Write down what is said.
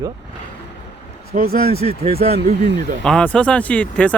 서산시 대산읍입니다. 아, 서산시.